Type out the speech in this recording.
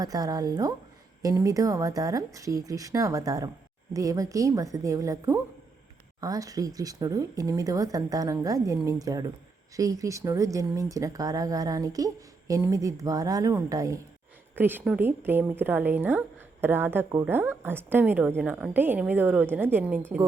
అవతారాల్లో ఎనిమిదో అవతారం శ్రీకృష్ణ అవతారం. దేవకి వసుదేవులకు ఆ శ్రీకృష్ణుడు ఎనిమిదవ సంతానంగా జన్మించాడు. శ్రీకృష్ణుడు జన్మించిన కారాగారానికి 8 ద్వారాలు ఉంటాయి. కృష్ణుడి ప్రేమికురాలైన రాధ కూడా అష్టమి రోజున అంటే 8వ రోజున జన్మించింది.